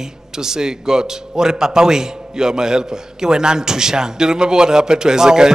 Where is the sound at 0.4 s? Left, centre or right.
Centre.